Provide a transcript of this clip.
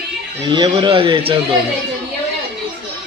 വീയപുരമാ ജയിച്ചതെന്ന് തോന്നുന്നു.